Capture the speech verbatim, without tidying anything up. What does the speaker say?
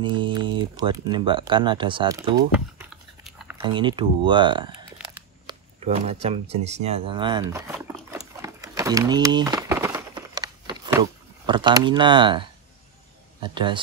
Ini buat menembakkan ada satu, yang ini dua, dua macam jenisnya teman. Ini truk Pertamina ada.